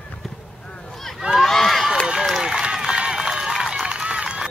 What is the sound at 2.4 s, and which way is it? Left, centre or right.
Run, centre.